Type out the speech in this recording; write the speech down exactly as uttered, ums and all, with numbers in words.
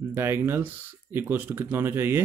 Diagonals equals to कितना होना चाहिए?